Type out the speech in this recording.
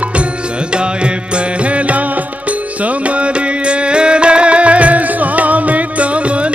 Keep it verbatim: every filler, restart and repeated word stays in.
સદાય પહેલા સમરીએ રે સ્વામી.